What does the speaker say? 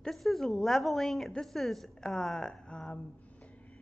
This is leveling. This is